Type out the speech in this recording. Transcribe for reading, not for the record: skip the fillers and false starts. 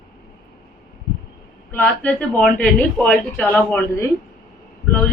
క్లాత్లు అయితే బాగుంటాయండి, క్వాలిటీ చాలా బాగుంటుంది. బ్లౌజ్.